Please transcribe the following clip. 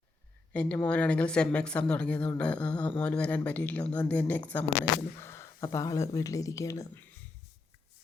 എന്റെ മോനാണെങ്കിൽ sem exam തുടങ്ങിയതുകൊണ്ട് മോന് വരാൻ പറ്റിയിട്ടില്ല. ഒന്നാം തീയതി തന്നെ എക്സാം ഉണ്ടായിരുന്നു. അപ്പോൾ ആൾ വീട്ടിലിരിക്കുകയാണ്.